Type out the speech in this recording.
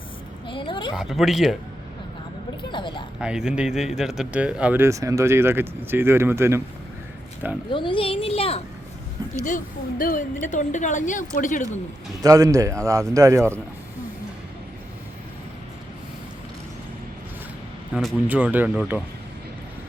അതിനെന്നാ പറയാ? കാപ്പിപ്പൊടിക്ക്. ആ, കാപ്പിപ്പൊടിക്കാണോ വില? ആ, ഇതിന്റെ ഇതെടുത്തിട്ട് അവർ എന്തോ ചെയ്തൊക്കെ ചെയ്ത് വരുമ്പോഴത്തേനും ഇതാണ്. ഇതൊന്നും ചെയ്യുന്നില്ല. ഇത് ഇതിന്റെ തൊണ്ട് കളഞ്ഞ് പൊടിച്ചെടുക്കുന്നു. ഇതതിന്റെ അതിന്റെ കാര്യം പറഞ്ഞു. ഞങ്ങൾ കുഞ്ചു കൊണ്ട് കണ്ടു കേട്ടോ.